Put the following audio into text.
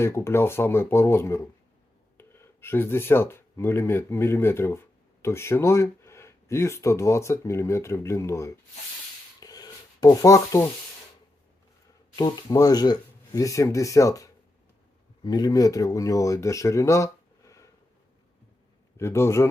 Її купляв саме по розміру. 60 мм товщиною і 120 мм длиною. По факту тут майже 80 мм у нього йде ширина і довжина.